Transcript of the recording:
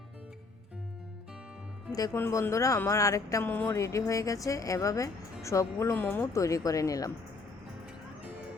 দেখুন বন্ধুরা, আমার আরেকটা মোমো রেডি হয়ে গেছে। এভাবে সবগুলো মোমো তৈরি করে নিলাম।